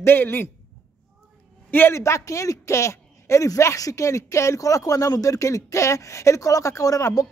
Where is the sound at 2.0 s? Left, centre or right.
Left.